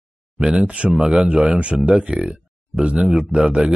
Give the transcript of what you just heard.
Mening tushunmagan joyim shundaki, bizning yurtlardagi.